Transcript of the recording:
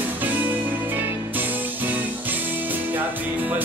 Jeg ved.